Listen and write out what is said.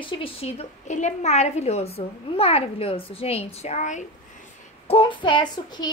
Este vestido, ele é maravilhoso, maravilhoso, gente. Ai, confesso que